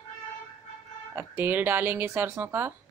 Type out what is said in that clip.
अब तेल डालेंगे सरसों का।